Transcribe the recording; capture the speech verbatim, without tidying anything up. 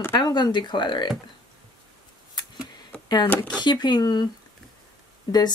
I'm gonna declutter it. And keeping this.